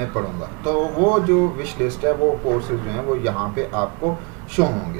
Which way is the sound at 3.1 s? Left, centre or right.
Centre.